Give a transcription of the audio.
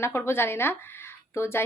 করবো জানি না। তো যাই।